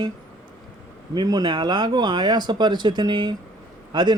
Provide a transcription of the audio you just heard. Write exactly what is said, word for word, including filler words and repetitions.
మిమ్ము నేలాగు ఆయాసపరిచితిని? అది.